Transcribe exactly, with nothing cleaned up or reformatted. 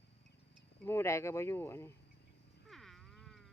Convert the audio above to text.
หมู่ใดก็บ่อยู่อันนี้